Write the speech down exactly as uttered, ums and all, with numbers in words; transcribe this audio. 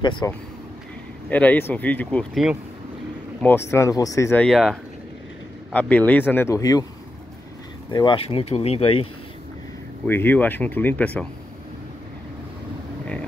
Pessoal, era isso, um vídeo curtinho mostrando vocês aí a, a beleza, né, do rio. Eu acho muito lindo aí o rio, eu acho muito lindo, pessoal. É,